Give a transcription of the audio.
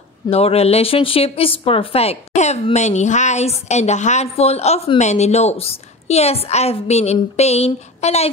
No relationship is perfect. I have many highs and a handful of many lows. Yes, I've been in pain and I've